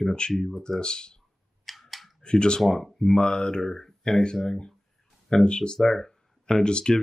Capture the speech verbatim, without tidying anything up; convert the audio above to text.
Can achieve with this. If you just want mud or anything, and it's just there. And it just gives